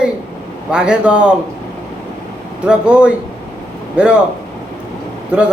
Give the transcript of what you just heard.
বাঘের দল, তোরা কই বেরো, তোরা।